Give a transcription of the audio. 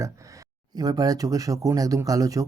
এবার পায়রার চোখের শখ করুন, একদম কালো চোখ।